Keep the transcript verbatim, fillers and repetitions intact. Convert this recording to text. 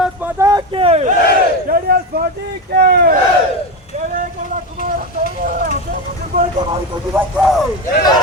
ಮಾತಾ ಕಿ, JDS party K, Deve Gowda Kumaraswamy ನಿರ್ಮಾಣ ಮಾಡಿಕೊಟ್ಟಿದ್ದಕ್ಕೆ.